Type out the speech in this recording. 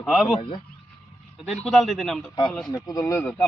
হ্যাঁ। দেন কোদাল দিয়ে দেন আমরা। হ্যাঁ, কোদাল লয়ে যান।